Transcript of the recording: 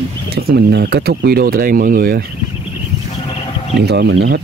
Chắc mình kết thúc video tại đây mọi người ơi. Điện thoại mình nó hết.